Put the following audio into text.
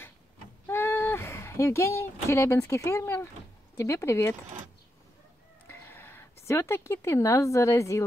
Ах, Евгений, челябинский фермер, тебе привет. Все-таки ты нас заразил.